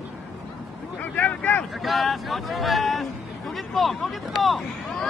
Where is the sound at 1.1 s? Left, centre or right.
Left.